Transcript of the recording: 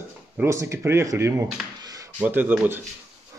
Родственники приехали, ему вот это вот.